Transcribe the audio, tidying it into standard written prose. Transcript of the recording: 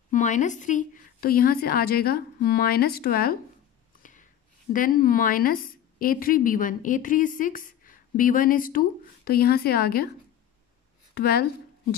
-3, तो यहाँ से आ जाएगा -12, then minus a3 b1, a3 is 6, b1 is 2, तो यहाँ से आ गया 12।